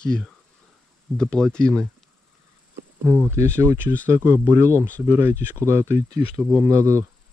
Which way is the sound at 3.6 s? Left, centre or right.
Right.